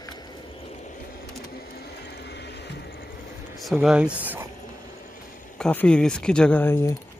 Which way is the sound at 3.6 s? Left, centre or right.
Centre.